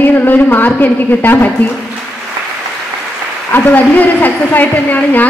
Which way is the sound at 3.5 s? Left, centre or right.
Left.